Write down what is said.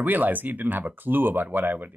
Realized he didn't have a clue about what I would.